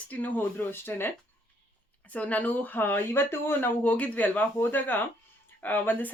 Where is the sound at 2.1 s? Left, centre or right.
Left.